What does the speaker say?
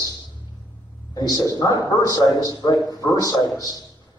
And he says, not bursitis, but versitis.